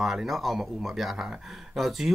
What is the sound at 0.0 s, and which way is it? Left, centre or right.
Speech, centre.